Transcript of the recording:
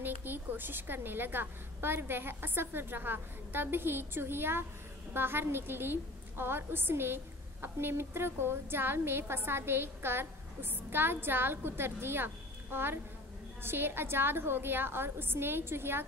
की कोशिश करने लगा, पर वह असफल रहा। तब ही चूहिया बाहर निकली और उसने अपने मित्र को जाल में फंसा देखकर उसका जाल कुतर दिया और शेर आज़ाद हो गया और उसने चूहिया।